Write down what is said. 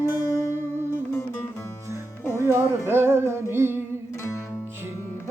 O yar benim.